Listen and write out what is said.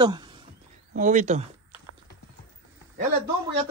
Vamos, Vito. Él es Dumbo, ya.